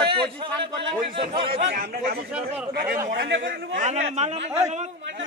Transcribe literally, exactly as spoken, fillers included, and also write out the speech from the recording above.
Position.